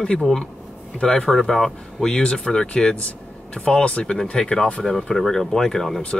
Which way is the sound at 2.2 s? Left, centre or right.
Left.